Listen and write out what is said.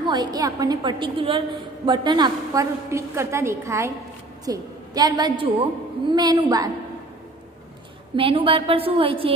હોય એ આપણને particular button પર ક્લિક કરતા દેખાય છે. ત્યારબાદ જુઓ, મેનુ બાર. મેનુ બાર પર શું હોય છે?